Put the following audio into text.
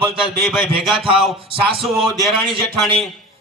બોલતા બે ભાઈ ભેગા થાવ, સાસુ વહુ, દેરાણી જેઠાણી.